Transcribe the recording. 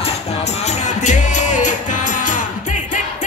Toma pra treta.